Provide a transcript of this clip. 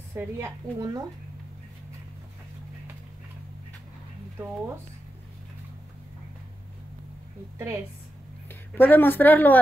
Sería 1, 2 y 3. ¿Puede mostrarlo